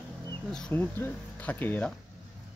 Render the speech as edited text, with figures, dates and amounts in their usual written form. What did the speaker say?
সমুদ্রে থাকে এরা।